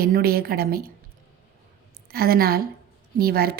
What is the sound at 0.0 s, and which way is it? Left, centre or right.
Speech, right.